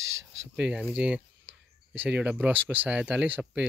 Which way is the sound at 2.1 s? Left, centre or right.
Right.